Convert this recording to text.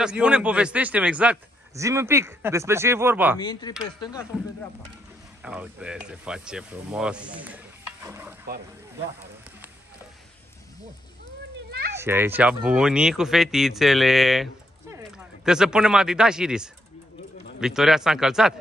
Spune, povestește-mi exact. Zi-mi un pic despre ce e vorba. Cum intri pe stânga sau pe dreapta? Uite, se face frumos. Și aici bunii cu fetițele. Trebuie să punem Adidas, Iris. Victoria s-a încălțat.